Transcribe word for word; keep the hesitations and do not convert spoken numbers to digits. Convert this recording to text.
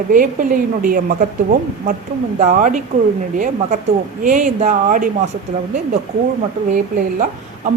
வேப்பிலையினுடைய மகத்துவம் மற்றும் இந்த ஆடிக்கூழினுடைய மகத்துவம், ஏன் இந்த ஆடி மாதத்தில் வந்து இந்த கூழ் மற்றும் வேப்பிலையெல்லாம்.